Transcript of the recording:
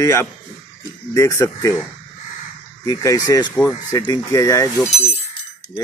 आप देख सकते हो कि कैसे इसको सेटिंग किया जाए। जो।